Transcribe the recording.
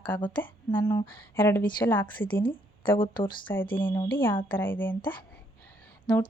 ಸಾಕಾಗುತ್ತೆ. ನಾನು 2 ವಿಷಲ್ ಹಾಕ್ಸಿದ್ದೀನಿ, ತೆಗೆದು ತೋರಿಸ್ತಾ ಇದ್ದೀನಿ ನೋಡಿ ಯಾವ ಥರ ಇದೆ ಅಂತ. ನೋಡಿ.